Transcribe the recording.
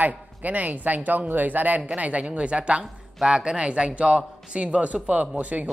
Cái này dành cho người da đen, cái này dành cho người da trắng và cái này dành cho Silver Surfer, một siêu anh hùng.